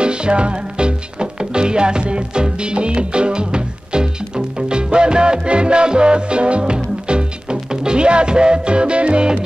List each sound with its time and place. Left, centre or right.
0.0 s music: right